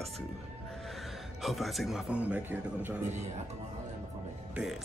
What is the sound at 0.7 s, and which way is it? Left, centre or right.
Speech, centre.